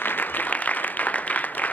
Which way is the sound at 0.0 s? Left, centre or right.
Left.